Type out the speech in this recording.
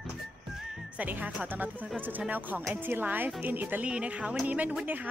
สวัสดีค่ะ ขอต้อนรับทุกท่านเข้าสู่channel ของ NT Life in Italy นะคะ วันนี้แม่นุชนะคะ